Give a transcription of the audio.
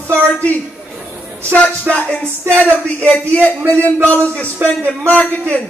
Authority, such that instead of the $88 million you spend in marketing,